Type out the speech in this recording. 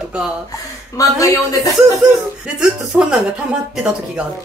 とか。漫画読んでた。そうそうそう。で、ずっとそんなんが溜まってた時があっ